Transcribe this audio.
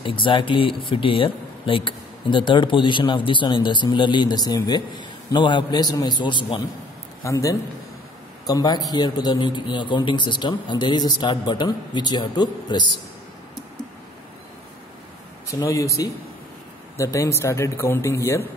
Exactly fit here, like in the third position of this and in the similarly in the same way. Now I have placed my source 1 and then come back here to the new counting system, and there is a start button which you have to press. So now you see the time started counting here.